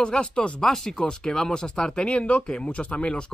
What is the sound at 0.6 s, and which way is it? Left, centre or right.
Speech, centre.